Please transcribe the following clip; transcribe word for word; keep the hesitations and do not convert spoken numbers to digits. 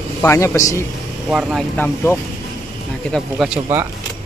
Bahannya besi warna hitam doff. Nah, kita buka coba.